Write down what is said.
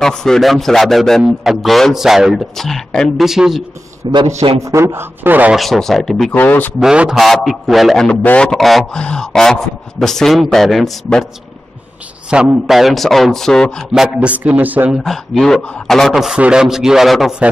Of freedoms rather than a girl child, and this is very shameful for our society because both are equal and both are of the same parents, but some parents also make discrimination, give a lot of freedoms, give a lot of.